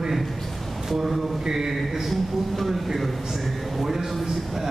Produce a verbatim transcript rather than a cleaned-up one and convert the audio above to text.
Por lo que es un punto en el que se voy a solicitar.